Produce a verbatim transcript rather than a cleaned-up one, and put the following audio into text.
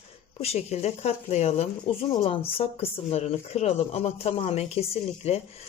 Bu şekilde katlayalım. Uzun olan sap kısımlarını kıralım ama tamamen kesinlikle.